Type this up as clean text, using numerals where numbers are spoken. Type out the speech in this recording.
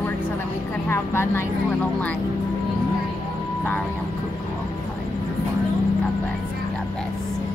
Work so that we could have a nice little night. Sorry, I'm cuckoo all the time. God bless. God bless.